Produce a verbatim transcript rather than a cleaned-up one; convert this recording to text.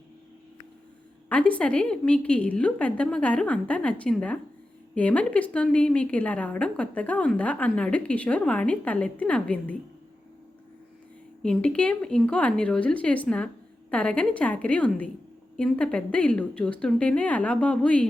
అది సరే, మీకు ఈ ఇల్లు పెద్దమ్మగారు అంతా నచ్చిందా? ఏమనిపిస్తుంది? మీకు ఇలా రావడం కొత్తగా ఉందా అన్నాడు కిషోర్. వాణి తలెత్తి నవ్వింది. ఇంటికేం ఇంకో అన్ని రోజులు చేసినా తరగని చాకిరీ ఉంది. ఇంత పెద్ద ఇల్లు చూస్తుంటేనే అలా బాబు ఈ.